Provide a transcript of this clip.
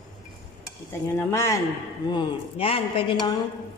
Kita nyo naman. Yan, pwede nang.